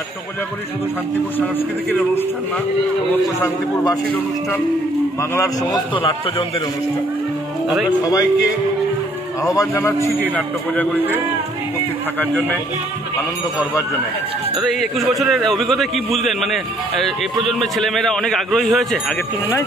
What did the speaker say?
নাট্যকোজাগরী শুধু শান্তিপুর সাংস্কৃতিকের অনুষ্ঠান না, সমস্ত শান্তিপুরবাসীর অনুষ্ঠান, বাংলার সমস্ত নাট্যজনদের অনুষ্ঠান। আমরা সবাইকে আহ্বান জানাচ্ছি যে এই নাট্যকোজাগরীতে উপস্থিত থাকার জন্যে, আনন্দ করবার জন্যে। দাদা, এই 21 বছরের অভিজ্ঞতা কি বুঝলেন? মানে এই প্রজন্মের ছেলেমেয়েরা অনেক আগ্রহী হয়েছে আগের তুলনায়?